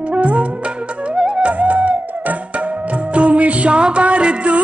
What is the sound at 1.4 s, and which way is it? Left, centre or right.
Music, right.